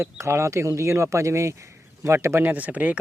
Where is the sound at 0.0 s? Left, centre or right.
Right.